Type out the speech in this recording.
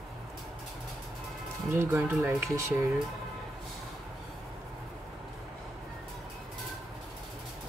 I'm just going to lightly shade it.